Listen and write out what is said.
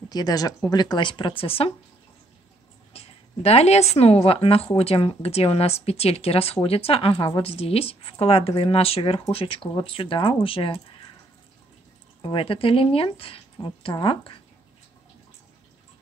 Вот я даже увлеклась процессом. Далее снова находим, где у нас петельки расходятся. Ага, вот здесь. Вкладываем нашу верхушечку вот сюда, уже в этот элемент. Вот так.